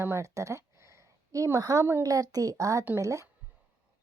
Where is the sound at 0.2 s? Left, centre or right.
Right.